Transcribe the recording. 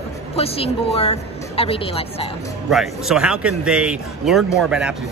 Pushing more everyday lifestyle. Right. So how can they learn more about